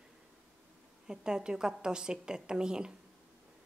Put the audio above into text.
Et täytyy katsoa sitten, että mihin.